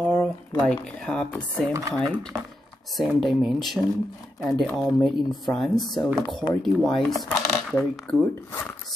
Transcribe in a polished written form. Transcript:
All like have the same height, same dimension, and they all made in France, so the quality wise is very good.